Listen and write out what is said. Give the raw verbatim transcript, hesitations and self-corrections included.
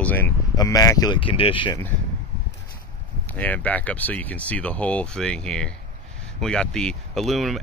In immaculate condition. And back up so you can see the whole thing here. We got the aluminum.